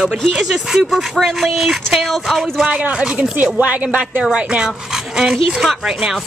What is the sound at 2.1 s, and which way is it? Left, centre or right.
Speech, centre.